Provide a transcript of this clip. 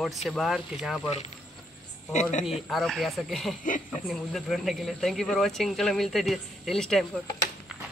Court से बाहर कि जहाँ पर और भी आरोपी आ सके अपनी मुद्दत भरने के लिए। Thank you for watching. चलो मिलते हैं रिलीज टाइम पर।